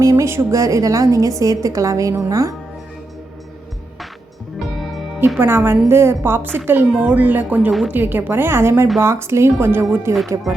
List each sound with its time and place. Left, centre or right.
0.0 s a woman's voice: right
4.7 s music: centre
5.4 s a woman's voice: right